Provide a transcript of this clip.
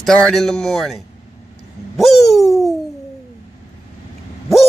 Start in the morning. Woo! Woo!